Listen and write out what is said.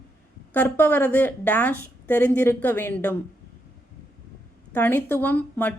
கற்பவரது dash தெரிந்திருக்க வேண்டும். தனித்துவம்.